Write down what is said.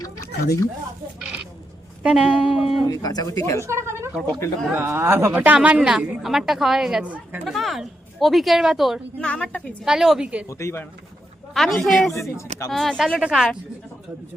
দেখি। টানা। কাঁচাকুচি খেল। তোমার ককটেলটা। ওটা আমার না, আমারটা খাওয়া হয়ে গেছে। অভিকের বা তোর? না, আমারটা খেয়েছি। তাহলে অভিকের। হতেই পারে না। আমি খেয়ে এসেছি। হ্যাঁ, তাহলে ওটা কার?